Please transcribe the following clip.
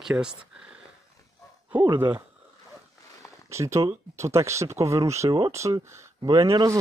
Jest? Kurde. Czyli to tak szybko wyruszyło, czy... Bo ja nie rozumiem.